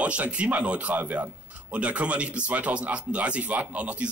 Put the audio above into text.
Deutschland klimaneutral werden. Und da können wir nicht bis 2038 warten, auch noch diese